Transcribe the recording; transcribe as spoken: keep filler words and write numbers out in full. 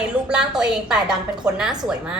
รูปร่างตัวเองแต่ดันเป็นคนหน้าสวยมาก